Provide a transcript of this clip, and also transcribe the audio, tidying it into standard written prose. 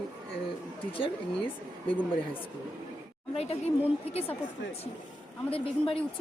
Teacher English, Begunbari high school. আমরা এটাকে মন থেকে সাপোর্ট করছি। আমাদের বেগুনবাড়ি উচ্চ।